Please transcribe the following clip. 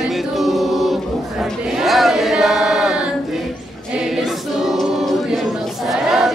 Juventud pujante adelante, el estudio nos hará.